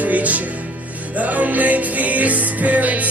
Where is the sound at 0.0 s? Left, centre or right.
Right.